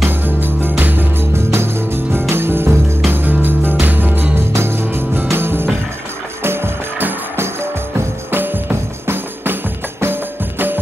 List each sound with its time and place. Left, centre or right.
0.0 s music: right
2.2 s music: right
4.6 s music: right